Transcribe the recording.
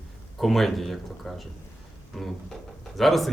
Комедії, як то кажуть. Ну, зараз.